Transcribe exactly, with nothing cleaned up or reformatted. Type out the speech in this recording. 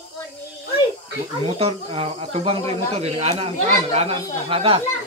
Motor, uh, atubang rin motor, dili ana ang kuan, ana ang kalsada.